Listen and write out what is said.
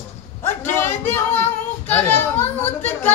اٺي ڏينهن.